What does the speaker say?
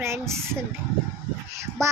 Friends ഉണ്ട്.